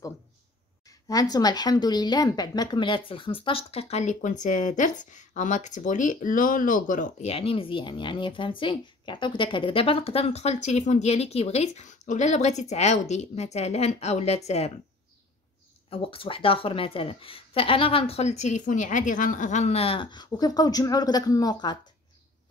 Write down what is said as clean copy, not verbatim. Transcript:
ها أنتم الحمد لله من بعد ما كملات ال 15 دقيقة اللي كنت درت، هما كتبوا لي lo logró، يعني مزيان، يعني فهمتي، كيعطيوك داك هذاك. دابا نقدر ندخل التليفون ديالي كي بغيت، ولا لا بغيتي تعاودي مثلا، او لا وقت واحد آخر مثلا. فأنا غندخل لتليفوني عادي، وكيبقاو تجمعوا لك داك النقاط.